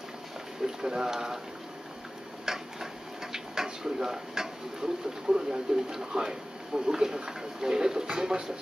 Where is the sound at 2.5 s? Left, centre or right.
Centre.